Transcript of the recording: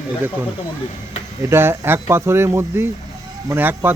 এই দেখুন, এটা এক পাথরের মধ্যেই, মানে এক।